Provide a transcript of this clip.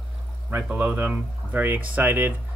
Right below them, very excited.